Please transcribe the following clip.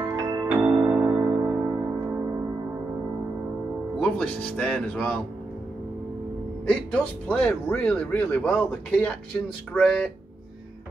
Lovely sustain as well. It does play really, really well. The key action's great.